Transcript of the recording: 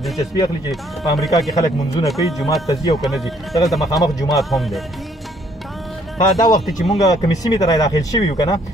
دلچسپي اخلي چې په امریکا کې خلک مونځونه کوي، جومات ته ځي او که نه ځي. دغلته مخامخ جومات هم دی. دا وخت چې مونږ کومې سیمې ته را داخل شوي یو که نه.